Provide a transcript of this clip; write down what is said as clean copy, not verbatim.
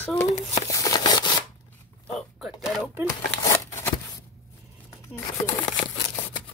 So, oh, got that open. Okay.